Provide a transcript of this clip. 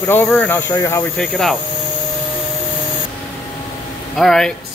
It over and I'll show you how we take it out.